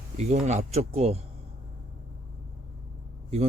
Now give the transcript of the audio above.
이거는 앞쪽 거, 이건.